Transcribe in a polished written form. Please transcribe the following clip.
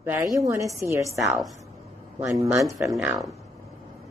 Where you want to see yourself 1 month from now.